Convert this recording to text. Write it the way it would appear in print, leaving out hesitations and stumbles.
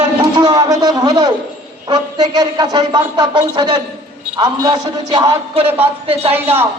দ্বিতীয় আবেদন হলো প্রত্যেকের কাছে এই বার্তা পৌঁছে দেন, আমরা শুধু জিহাদ করে বাঁচতে চাই না।